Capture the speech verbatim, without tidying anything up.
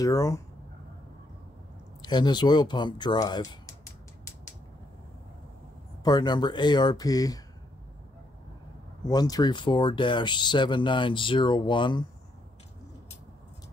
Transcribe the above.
Zero, and this oil pump drive, part number A R P one three four dash seven nine zero one.